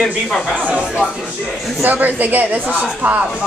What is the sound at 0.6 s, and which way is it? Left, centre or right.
Speech, centre.